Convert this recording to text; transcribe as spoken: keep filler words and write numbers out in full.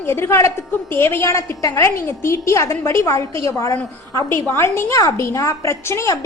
எதிர்காலத்துக்கும் தேவையான திட்டங்களை நீங்க தீட்டி அதன்படி வாழ்க்கையை வாழணும். அப்படி வாழ்ந்தீங்க அப்படின்னா பிரச்சனை அப்படி.